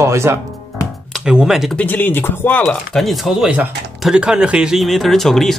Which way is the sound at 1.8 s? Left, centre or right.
Left.